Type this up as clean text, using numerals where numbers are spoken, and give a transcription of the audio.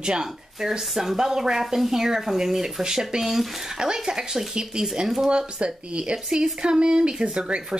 Junk. There's some bubble wrap in here if I'm gonna need it for shipping. I like to actually keep these envelopes that the Ipsies come in because they're great for